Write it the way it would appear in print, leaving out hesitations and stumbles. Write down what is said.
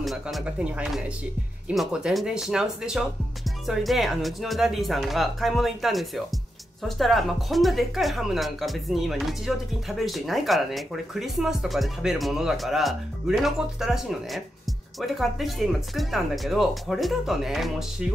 なかなか手に入んないし、今こう全然品薄でしょ。それでうちの daddy さんが買い物行ったんですよ。そしたら、まあ、こんなでっかいハムなんか別に今日常的に食べる人いないからね。これクリスマスとかで食べるものだから売れ残ってたらしいのね。これで買ってきて今作ったんだけど、これだとね、もう4、